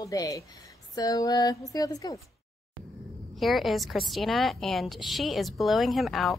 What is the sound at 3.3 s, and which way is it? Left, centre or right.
A woman's voice, centre.